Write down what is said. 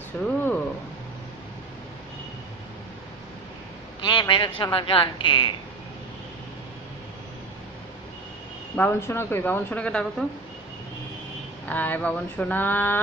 কে মেরেছে আমার জানকে? বাবন সোনা কই? বাবন সোনাকে ডাকো তো। আয় বাবন সোনা।